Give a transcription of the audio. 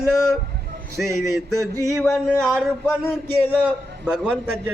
सेवेत जीवन अर्पण केलं भगवंताच्या.